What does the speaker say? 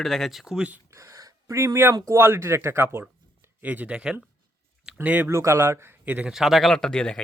দেখাচ্ছি, খুবই প্রিমিয়াম কোয়ালিটির একটা কাপড়। এই যে দেখেন navy blue colour, এই দেখেন সাদা কালারটা দিয়ে দেখাই।